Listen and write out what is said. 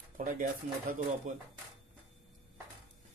थोडा गॅस मोठा करू आपण.